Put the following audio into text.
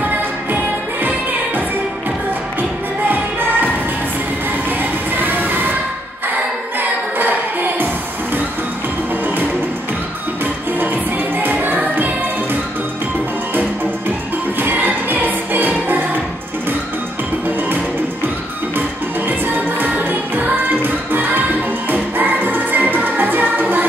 사랑해요 내게 빠질 않고 있는 baby. 입술만 괜찮아. I'm never looking. You can say that again. Can this be love? 미쳐버린 걸까? 나도 잘 몰라 정말.